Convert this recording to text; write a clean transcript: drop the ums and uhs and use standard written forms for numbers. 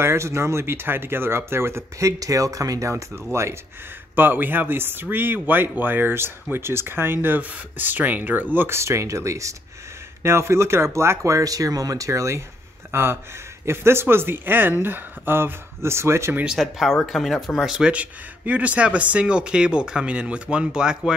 Wires would normally be tied together up there with a pigtail coming down to the light. But we have these three white wires, which is kind of strange, or it looks strange at least. Now, if we look at our black wires here momentarily, if this was the end of the switch and we just had power coming up from our switch, we would just have a single cable coming in with one black wire.